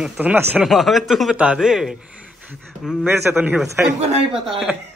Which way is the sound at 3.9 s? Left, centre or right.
Centre.